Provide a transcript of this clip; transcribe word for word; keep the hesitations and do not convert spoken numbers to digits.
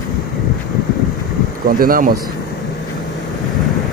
Continuamos.